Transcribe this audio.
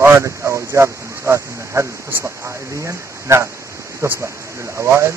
سؤالك أو إجابة لسؤالك أن هل تصلح عائليا؟ نعم، تصلح للعوائل.